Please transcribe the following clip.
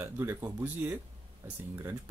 Do Le Corbusier, assim, em grande